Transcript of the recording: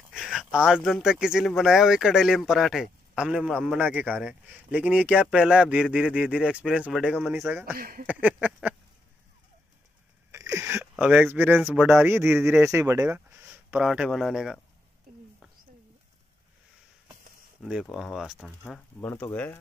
आज दिन तक किसी ने बनाया वही कड़ेले में पराठे, हम बना के खा रहे हैं। लेकिन ये क्या पहला है, अब धीरे धीरे धीरे धीरे एक्सपीरियंस बढ़ेगा मनीषा का। अब एक्सपीरियंस बढ़ा रही है, धीरे धीरे ऐसे ही बढ़ेगा पराठे बनाने का। देखो हाँ वास्तव में हाँ बन तो गए।